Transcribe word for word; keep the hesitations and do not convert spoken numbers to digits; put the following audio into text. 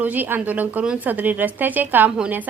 रोजी आंदोलन करून सदरील रस्त्याचे काम होण्यास.